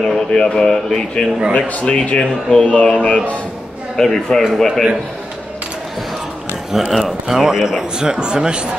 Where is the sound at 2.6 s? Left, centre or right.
Left.